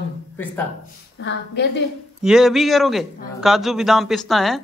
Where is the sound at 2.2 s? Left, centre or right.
Centre.